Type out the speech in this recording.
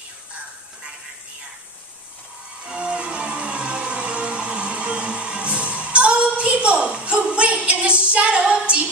Oh, people who wait in the shadow of deep